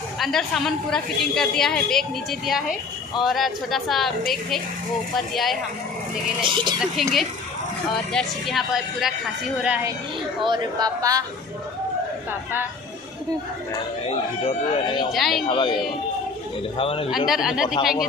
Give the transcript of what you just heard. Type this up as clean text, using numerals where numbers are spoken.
अंदर सामान पूरा फिटिंग कर दिया है, बैग नीचे दिया है और छोटा सा बैग है वो ऊपर दिया है, हम लेके रखेंगे। और जैसे कि यहाँ पर पूरा खांसी हो रहा है और पापा पापा जाएंगे अंदर, अंदर दिखाएंगे।